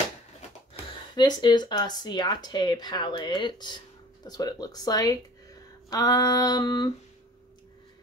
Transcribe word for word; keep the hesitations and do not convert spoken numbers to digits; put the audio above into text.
This is a Ciate palette. That's what it looks like. Um,